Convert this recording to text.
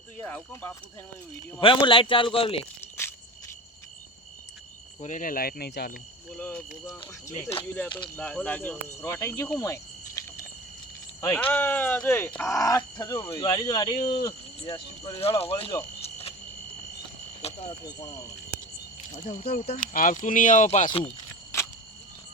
તું યાર આવું કોણ બાપુ થઈને વિડીયો. ભાઈ, હું લાઈટ ચાલુ કરું લે. ઓરે લે, લાઈટ નહીં ચાલુ. બોલો ગોગા, શું થઈ ગયું લે? આ તો દાગ્યો. રોટાઈ ગયું કું મોય? હઈ. હા, જોઈ આઠ જો ભાઈ. દ્વારી દ્વારી. યસ, શું કર્યું? હેડો વળી જો. જતા રહો કોણ આવે. ઉતાર ઉતાર. આવતું નહીં આવે પાછું.